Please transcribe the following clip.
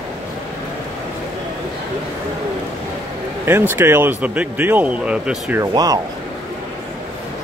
N-scale is the big deal this year. Wow.